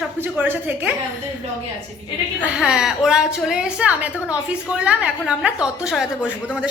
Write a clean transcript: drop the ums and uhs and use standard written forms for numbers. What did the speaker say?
সবকিছু করেছে থেকে। হ্যাঁ, ওরা চলে এসেছে, আমি এতক্ষণ অফিস করলাম, এখন আমরা তত্ত্ব সাজাতে বসবো। তোমাদের।